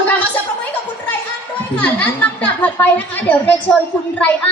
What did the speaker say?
ค่ะขอเสียงปรบมือให้กับคุณไรอันด้วยค่ะ และลำดับถัดไปนะคะ เดี๋ยวเรียนเชิญคุณไรอัน